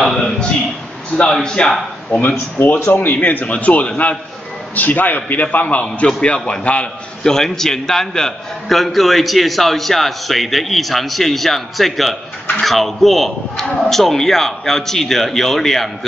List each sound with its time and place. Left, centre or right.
0.0 s a man's voice: centre
2.2 s a man's voice: left
7.2 s a man's voice: centre